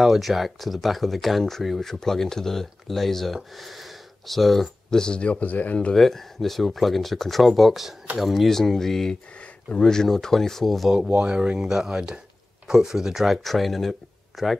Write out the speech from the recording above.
Power jack to the back of the gantry, which will plug into the laser. So this is the opposite end of it. This will plug into the control box. I'm using the original 24 volt wiring that I'd put through the drag train and it drag.